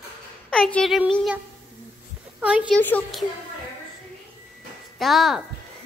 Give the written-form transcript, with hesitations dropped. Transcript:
Aren't you, Mia? Aren't you so cute? Stop.